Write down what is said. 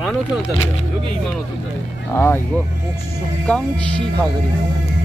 15,000원짜리요. 여기 25,000원짜리. 아, 이거 옥수수 깡치 가글이.